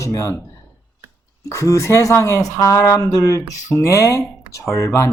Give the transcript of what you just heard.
보시면 그 세상의 사람들 중에 절반.